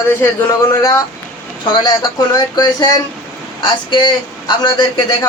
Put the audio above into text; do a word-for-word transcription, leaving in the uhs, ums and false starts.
বাংলাদেশের জনগণেরা সকালে এতক্ষণ ওয়েট করেছেন, আজকে আপনাদেরকে দেখা।